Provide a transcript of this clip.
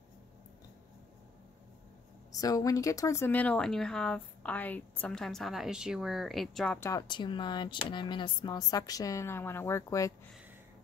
So when you get towards the middle and you have, I sometimes have that issue where it dropped out too much and I'm in a small section I want to work with.